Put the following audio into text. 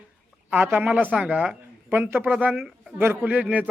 आता मला सांगा, पंतप्रधान घरकुल योजनेचा.